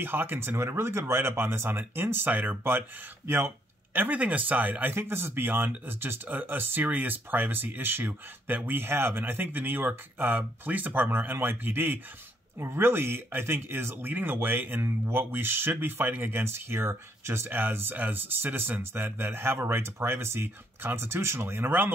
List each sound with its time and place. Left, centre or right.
0.0 s speech: right